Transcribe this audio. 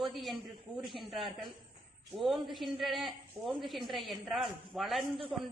என்று கூறுகின்றார்கள். ஓங்குகின்ற என்றால் வளர்ந்து கொண்டு.